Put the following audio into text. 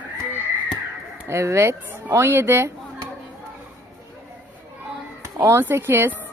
Evet. 17. 18.